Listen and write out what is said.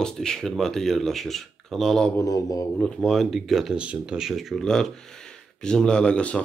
İş xidməti yerləşir. Kanala abunə olmağı unutmayın. Diqqətiniz üçün təşəkkürlər. Bizimlə əlaqə saxlayın.